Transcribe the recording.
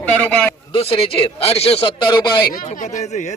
रुपये दुसऱ्याचे 870 रुपये.